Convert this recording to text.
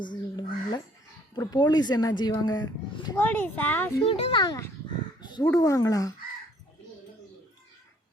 விடுவாங்கள்ல. அப்புறம் போலீஸ் என்ன செய்வாங்க? போலீஸா சுடுவாங்க. சுடுவாங்களா?